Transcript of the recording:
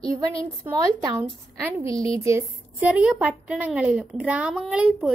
Even in small towns and villages. ചെറിയ പട്ടണങ്ങളിലും ഗ്രാമങ്ങളിൽ.